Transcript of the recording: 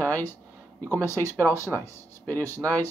Reais e comecei a esperar os sinais. Esperei os sinais.